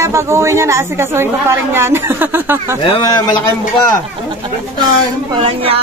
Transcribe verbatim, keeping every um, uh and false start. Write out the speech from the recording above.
Pag uwi niya, naasikasuhin ko pa rin yan. Eh, malaki ang buka. Walang yan.